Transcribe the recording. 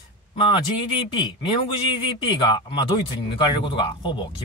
まあ GDP、名目 GDP が、まあドイツに抜かれることがほぼ決